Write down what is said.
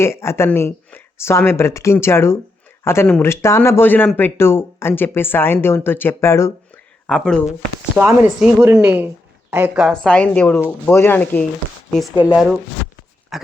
అతన్ని స్వామి బ్రతికించాడు. అతన్ని మృష్టాన్న భోజనం పెట్టు అని చెప్పి సాయం దేవునితో చెప్పాడు. అప్పుడు స్వామిని శ్రీగురుణ్ణి ఆ యొక్క సాయం దేవుడు భోజనానికి తీసుకెళ్లారు.